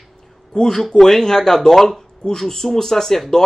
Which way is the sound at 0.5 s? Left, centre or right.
Centre.